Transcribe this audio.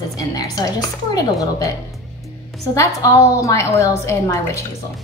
Is in there. So I just squirted a little bit. So that's all my oils in my witch hazel.